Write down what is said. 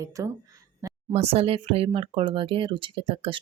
ಆಯಿತು. ಮಸಾಲೆ ಫ್ರೈ ಮಾಡ್ಕೊಳ್ಳುವಾಗೆ ರುಚಿಗೆ ತಕ್ಕಷ್ಟು.